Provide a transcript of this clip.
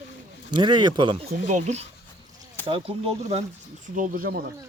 Nereye yapalım? Kum doldur. Sen kum doldur, ben su dolduracağım ona.